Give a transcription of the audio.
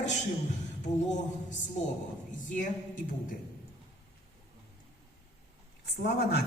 Першим було слово, є і буде. Слава нації!